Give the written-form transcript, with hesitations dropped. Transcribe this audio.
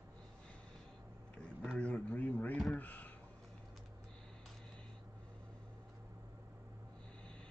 Okay, Mariota Green Raiders.